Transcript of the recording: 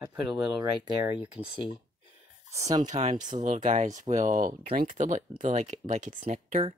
I put a little right there, you can see. Sometimes the little guys will drink the like it's nectar.